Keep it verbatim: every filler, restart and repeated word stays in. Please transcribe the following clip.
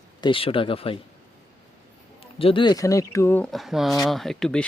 তেইশশো টাকা পাই। যদিও এখানে একটু একটু বেশি।